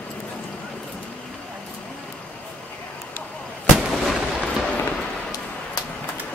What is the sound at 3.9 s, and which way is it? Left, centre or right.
Artillery fire, centre.